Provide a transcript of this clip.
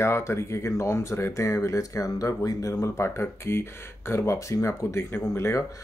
क्या तरीके के नॉर्म्स रहते हैं विलेज के अंदर, वही निर्मल पाठक की घर वापसी में आपको देखने को मिलेगा।